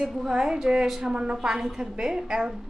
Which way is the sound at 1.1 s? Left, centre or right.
Right.